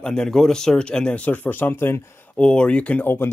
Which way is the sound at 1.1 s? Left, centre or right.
Left.